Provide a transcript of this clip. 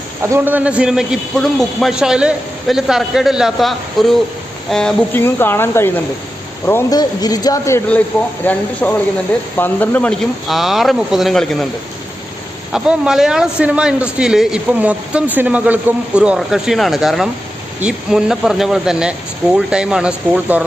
അതുകൊണ്ട് തന്നെ സിനിമയ്ക്ക് ഇപ്പോഴും ബുക്ക് my ഷോയിൽ വലിയ തരക്കേടില്ലാത്ത ഒരു ബുക്കിങ്ങും കാണാൻ കഴിയുന്നുണ്ട്. റോന്ത് ഗിരിജ തിയേറ്ററിൽ ഇപ്പോൾ 2 ഷോ കളിക്കുന്നുണ്ട്. 12 മണിക്കും 6:30 കളിക്കുന്നുണ്ട്. അപ്പോൾ മലയാള സിനിമ ഇൻഡസ്ട്രിയിൽ ഇപ്പോൾ മൊത്തം സിനിമകൾക്കും ഒരു ഉറക്കക്ഷീണമാണ്. കാരണം ഈ മുന്നേ പറഞ്ഞ പോലെ തന്നെ സ്കൂൾ ടൈമാണ്, സ്കൂൾ തുറ.